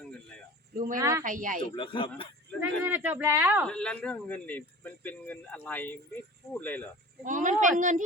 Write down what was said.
เงินเลยเหรอ รู้ไหมว่าใครใหญ่ จบแล้วครับ ได้เงินน่ะจบแล้ว และเรื่องเงินนี่มันเป็นเงินอะไรไม่พูดเลยเหรอ อ๋อมันเป็นเงินที่